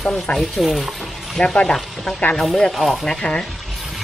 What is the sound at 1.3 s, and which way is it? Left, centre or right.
Speech, centre.